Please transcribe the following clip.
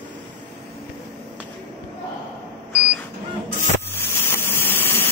(no speech)